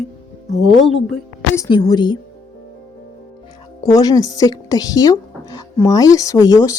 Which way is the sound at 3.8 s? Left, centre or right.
Centre.